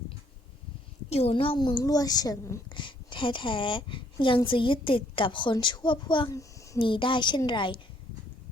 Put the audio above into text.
อยู่นอกเมืองลั่วเฉิง แท้ๆ ยังจะยึดติดกับคนชั่วพวกนี้ได้เช่นไร